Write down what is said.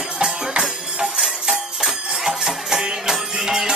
এই নদী।